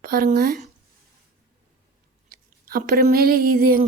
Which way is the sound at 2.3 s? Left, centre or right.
Right.